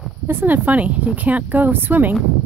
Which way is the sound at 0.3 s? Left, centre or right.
Right.